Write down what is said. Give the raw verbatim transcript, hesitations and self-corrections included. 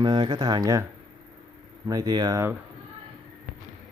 Khách hàng nha. Hôm nay thì.